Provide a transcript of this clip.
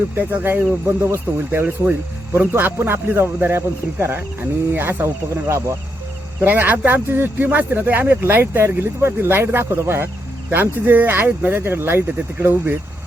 बिबट्याचा काही बंदोबस्त होईल त्यावेळेस होईल, परंतु आपण आपली जबाबदारी आपण स्वीकारा आणि असा उपक्रम राबवा. तर आता आमची जी टीम असते ना, ते आम्ही एक लाईट तयार केली. तर ती लाईट दाखवतो बघा. ते आमचे जे आहेत ना, त्याच्याकडे लाईट आहे, ते तिकडे उभे आहेत.